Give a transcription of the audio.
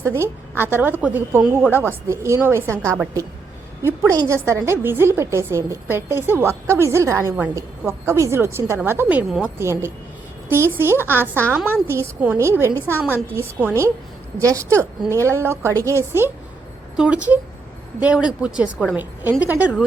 వస్తుంది. ఆ తర్వాత కొద్దిగా పొంగు కూడా వస్తుంది, ఈనో వేసాం కాబట్టి. ఇప్పుడు ఏం చేస్తారంటే విజిల్ పెట్టేసేయండి. పెట్టేసి ఒక్క విజిల్ రానివ్వండి. ఒక్క విజిల్ వచ్చిన తర్వాత మీరు మూత తీయండి. తీసి ఆ సామాన్ తీసుకొని, వెండి సామాన్ తీసుకొని జస్ట్ నీళ్ళల్లో కడిగేసి తుడిచి దేవుడికి పూజ చేసుకోవడమే. ఎందుకంటే.